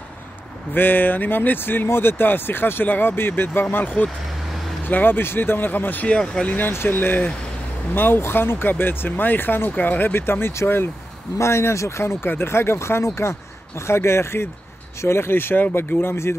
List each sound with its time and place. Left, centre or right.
0.7 s speech: left
6.0 s speech: centre
6.7 s speech: left